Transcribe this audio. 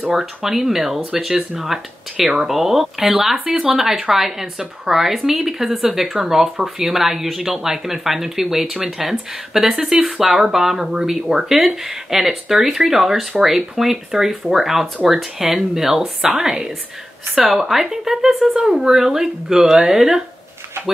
Or 20 mils, which is not terrible. And lastly is one that I tried and surprised me because it's a Viktor and Rolf perfume, and I usually don't like them and find them to be way too intense. But this is the Flowerbomb Ruby Orchid, and it's $33 for a 0.34 ounce or 10 mil size. So I think that this is a really good